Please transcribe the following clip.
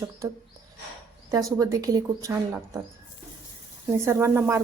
शकतात, त्यासोबत देखील हे खूप छान लागतात आणि सर्वांना मार्ग.